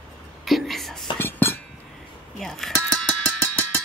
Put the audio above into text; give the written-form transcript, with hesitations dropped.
Ən əsası yağ.